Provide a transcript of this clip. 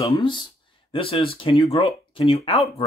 This is Can You Outgrow?